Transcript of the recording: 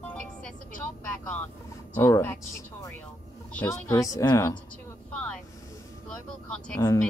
Accessibility. Talk back on. Alright. Tutorial. Let's press R. 1 to 2 of 5. Global context And